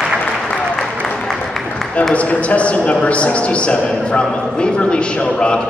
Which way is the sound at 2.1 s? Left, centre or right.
Left.